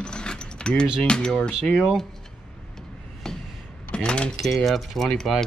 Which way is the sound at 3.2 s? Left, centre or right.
Centre.